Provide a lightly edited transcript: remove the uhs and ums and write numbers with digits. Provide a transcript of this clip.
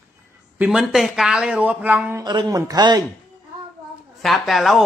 ពីមុនទេសកាលឯរស់ប្លង់រឹងមិនឃើញ ស្រាប់តែឥឡូវ។